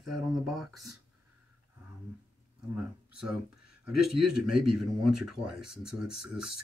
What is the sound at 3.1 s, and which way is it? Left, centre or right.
Speech, right.